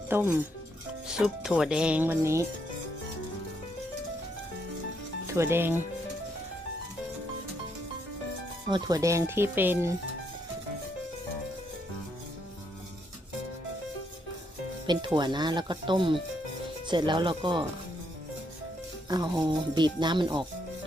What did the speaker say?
ต้มซุปถั่วแดงวันนี้ ถั่วแดง เอาถั่วแดงที่เป็นถั่วนะ แล้วก็ต้ม เสร็จแล้วเราก็เอาบีบน้ำมันออก